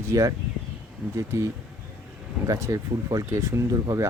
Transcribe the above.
GR, যেটি গাছের ফুল ফলকে সুন্দরভাবে।